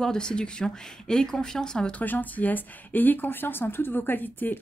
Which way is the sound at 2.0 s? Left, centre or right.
Left.